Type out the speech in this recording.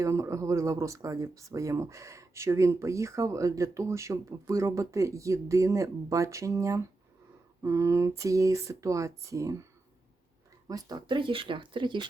Я вам говорила в розкладі своєму, що він поїхав для того, щоб виробити єдине бачення цієї ситуації. Ось так. Третій шлях. Третій.